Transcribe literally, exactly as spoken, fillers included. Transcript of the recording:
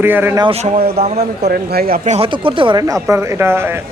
কুরিয়ারে নেওয়ার সময় দামাদামি করেন ভাই, আপনি হয়তো করতে পারেন, আপনার এটা।